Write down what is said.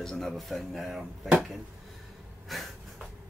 There's another thing there I'm thinking.